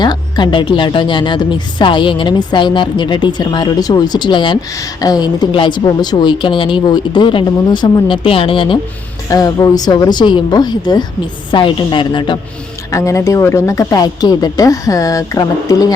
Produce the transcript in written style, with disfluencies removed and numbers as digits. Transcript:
കണ്ടിട്ടില്ല കേട്ടോ. ഞാനത് മിസ്സായി. എങ്ങനെ മിസ്സായി എന്ന് അറിഞ്ഞിട്ട് ടീച്ചർമാരോട് ചോദിച്ചിട്ടില്ല. ഞാൻ ഇനി തിങ്കളാഴ്ച പോകുമ്പോൾ ചോദിക്കണം. ഞാൻ ഇത് 2-3 ദിവസം മുന്നത്തെയാണ് ഞാൻ വോയിസ് ഓവർ ചെയ്യുമ്പോൾ ഇത് മിസ്സായിട്ടുണ്ടായിരുന്നു കേട്ടോ. അങ്ങനെ അത് ഓരോന്നൊക്കെ പാക്ക് ചെയ്തിട്ട് ക്രമത്തിൽ.